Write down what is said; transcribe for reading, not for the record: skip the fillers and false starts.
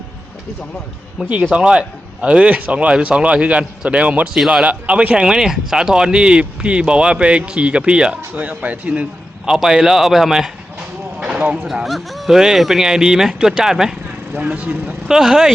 ที่200 เมื่อกี้ก็200เอ้ย200เป็น200คือกัน แสดงว่าหมด400แล้ว เอาไปแข่งไหมเนี่ย สาทรที่พี่บอกว่าไปขี่กับพี่อ่ะ เคยเอาไปที่หนึ่ง เอาไปแล้วเอาไปทำไม ลองสนาม เฮ้ย เป็นไงดีไหมจวดจ้าดไหม ยังไม่ชินครับ เฮ้ย